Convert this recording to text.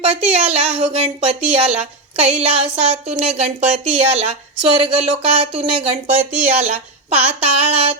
गणपती आला हो गणपती आला, कैलासातून गणपती आला, स्वर्गलोकातून गणपती आला, पाताळातून.